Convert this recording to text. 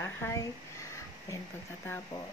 Bahay. Ayan, pagkatapos.